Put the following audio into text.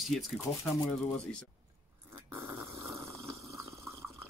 Die jetzt gekocht haben oder sowas. Ich